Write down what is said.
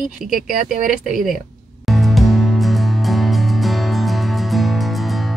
Así que quédate a ver este video.